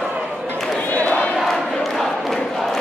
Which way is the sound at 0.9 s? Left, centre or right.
Left.